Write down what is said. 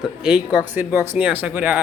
তো এই cork sheet box নিয়ে আশা করি।